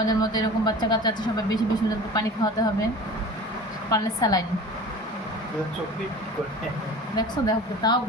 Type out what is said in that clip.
আমাদের মতো এরকম বাচ্চা কাচ্চা আছে, সবাই বেশি বেশি ওদেরকে পানি খাওয়াতে হবে, পারলে স্যালাইন। চোখ পিট করে। দেখছো, দেখো তাও।